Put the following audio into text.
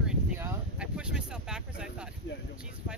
Or anything. Yeah. I pushed myself backwards. I thought, geez, if I